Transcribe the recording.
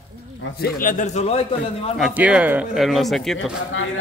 Sí, las del zoológico, el animal más Aquí en los sequitos.